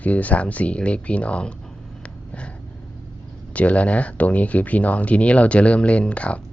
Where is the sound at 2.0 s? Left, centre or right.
Centre.